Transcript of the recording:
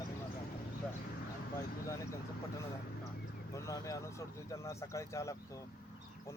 माझा आता. आणि बायकोचं आणि त्यांचं पटणं झालं, म्हणून आम्ही आणून सोडतोय. त्यांना सकाळी चहा लागतो. पुन्हा.